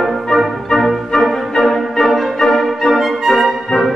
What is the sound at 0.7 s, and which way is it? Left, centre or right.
Music, centre.